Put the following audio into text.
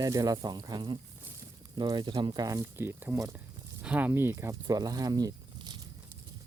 ได้เดือนละ2 ครั้ง โดยจะทำการกรีดทั้งหมด 5 มีดครับส่วนละ 5 มีด